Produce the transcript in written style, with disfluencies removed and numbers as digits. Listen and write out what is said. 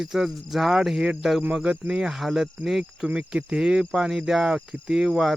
झाड हे डगमगत नाही, हालत नाही. तुम्ही कितीही पाणी द्या, कितीही वार.